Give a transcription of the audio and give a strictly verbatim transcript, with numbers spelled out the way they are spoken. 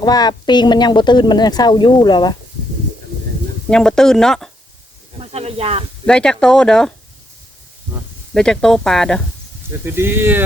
ว่าปิงมันยังบ่ตื่นมันยังเศร้าอยู่เหรอวะ ยังบ่ตื่นเนาะ มันทะยาก ได้จักโตเด้อ ได้จักโตปลาเด้อ Itu dia.